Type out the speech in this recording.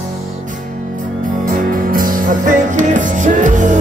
I think it's true.